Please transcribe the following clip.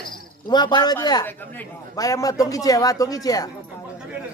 உமா பார்வதியா வாயம்மா, தொங்கிச்சே வா தொங்கிச்சே.